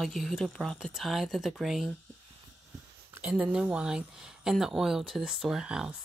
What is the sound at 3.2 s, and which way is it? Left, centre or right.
Speech, right.